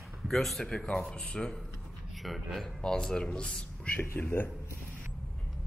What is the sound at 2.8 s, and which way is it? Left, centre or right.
A man's voice, centre.